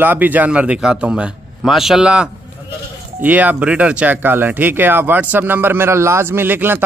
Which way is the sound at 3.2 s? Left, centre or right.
Right.